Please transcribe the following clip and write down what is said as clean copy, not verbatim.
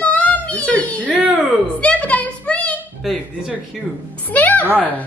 Mommy! These are cute. Snap, I got your spring. Babe, these are cute. Snap! Mariah.